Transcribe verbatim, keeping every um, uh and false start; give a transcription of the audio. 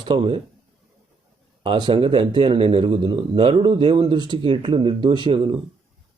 వాస్తవమే, ఆ సంగతి అంతే అని నేను ఎరుగుదును. నరుడు దేవుని దృష్టికి ఎట్లు నిర్దోషి అగును?